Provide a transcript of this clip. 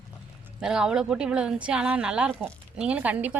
வேறு அவ்வளோ போட்டு இவ்வளோ வந்துச்சு. ஆனால் நல்லாயிருக்கும். நீங்களும் கண்டிப்பாக.